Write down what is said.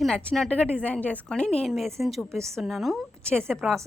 నచ్చినట్టుగా డిజైన్ చేసుకొని నేను వేసి చూపిస్తున్నాను చేసే ప్రాసెస్.